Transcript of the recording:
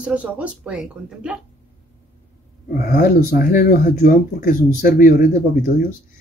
Nuestros ojos pueden contemplar. Ajá, los ángeles nos ayudan porque son servidores de Papito Dios.